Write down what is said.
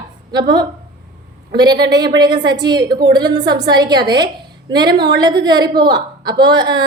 അപ്പോൾ ഇവരെ കണ്ടു കഴിഞ്ഞപ്പോഴേക്കും സച്ചി കൂടുതലൊന്നും സംസാരിക്കാതെ നേരെ മുകളിലേക്ക് കയറി പോവാ. അപ്പോൾ